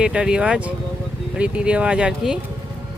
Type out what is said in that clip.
এটা রেওয়াজ, রীতি রেওয়াজ আর কি।